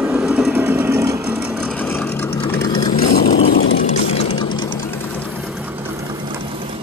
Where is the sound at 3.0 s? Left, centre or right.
Left.